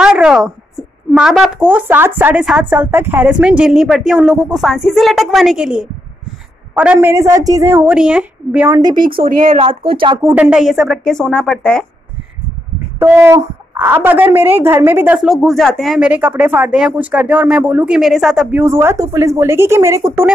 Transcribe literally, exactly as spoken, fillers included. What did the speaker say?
और माँ बाप को सात साढ़े सात साल तक हैरेसमेंट झेलनी पड़ती है उन लोगों को फांसी से लटकवाने के लिए। और अब मेरे साथ चीज़ें हो रही हैं, beyond the peaks हो रही है, रात को चाकू डंडा ये सब रख के सोना पड़ता है। तो अब अगर मेरे घर में भी दस लोग घुस जाते हैं, मेरे कपड़े फाड़ दें या कुछ कर दें और मैं बोलूँ कि मेरे साथ अब्यूज़ हुआ, तो पुलिस बोलेगी कि मेरे कुत्तों ने।